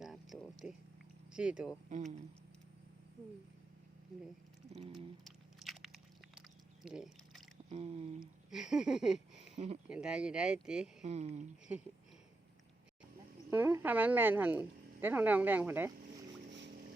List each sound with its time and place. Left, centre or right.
0.0 s a sound: centre
1.3 s speech: centre
1.9 s speech: right
5.2 s biting: centre
6.8 s a sound: centre
7.7 s a sound: right
8.4 s speech: centre
9.6 s speech: right
9.9 s speech: centre
11.0 s speech: right
13.5 s speech: centre